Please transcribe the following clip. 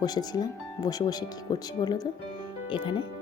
বসেছিলাম, বসে বসে কী করছি বলো তো? এখানে।